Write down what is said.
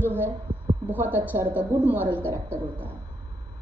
जो है बहुत अच्छा रहता है, good moral character होता है।